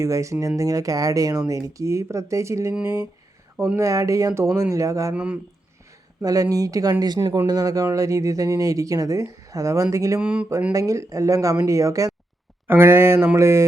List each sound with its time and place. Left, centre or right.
0.0 s speech: right
3.8 s speech: right
5.1 s speech: centre
6.2 s speech: right
7.0 s speech: right
10.2 s speech: centre
10.7 s speech: right
12.6 s speech: right